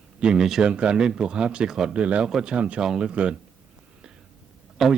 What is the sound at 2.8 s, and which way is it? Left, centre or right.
Speech, centre.